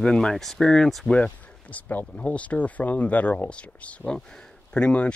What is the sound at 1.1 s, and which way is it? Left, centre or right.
Speech, left.